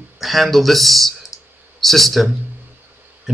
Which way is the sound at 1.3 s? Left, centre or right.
Left.